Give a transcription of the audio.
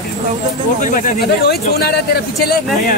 और कुछ बता दीजिए। अबे रोहित फोन आ रहा है तेरा, पीछे ले।